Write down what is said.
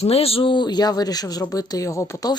Знизу я вирішив зробити його потовще.